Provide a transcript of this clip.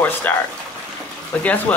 Start. But guess what?